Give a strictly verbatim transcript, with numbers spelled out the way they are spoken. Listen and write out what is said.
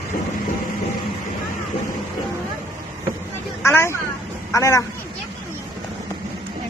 อะไร อะไรล่ะ